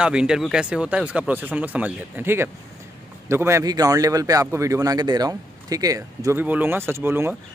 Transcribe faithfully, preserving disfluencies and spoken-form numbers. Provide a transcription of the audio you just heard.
अब इंटरव्यू कैसे होता है उसका प्रोसेस हम लोग समझ लेते हैं, ठीक है। देखो मैं अभी ग्राउंड लेवल पे आपको वीडियो बना के दे रहा हूँ, ठीक है। जो भी बोलूँगा सच बोलूँगा।